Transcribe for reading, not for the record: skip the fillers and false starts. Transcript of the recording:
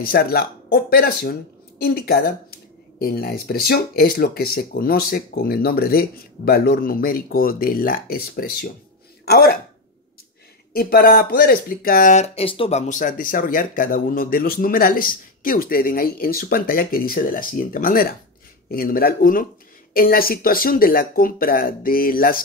Realizar la operación indicada en la expresión es lo que se conoce con el nombre de valor numérico de la expresión. Ahora, y para poder explicar esto, vamos a desarrollar cada uno de los numerales que ustedes ven ahí en su pantalla, que dice de la siguiente manera. En el numeral 1, en la situación de la compra de las